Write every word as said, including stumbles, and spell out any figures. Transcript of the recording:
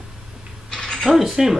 Oh, same.